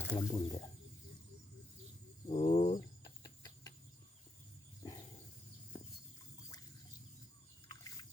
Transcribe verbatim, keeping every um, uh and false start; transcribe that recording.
ลำบุญเด้อ โอ้